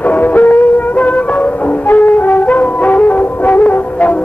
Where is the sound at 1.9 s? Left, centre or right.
Left.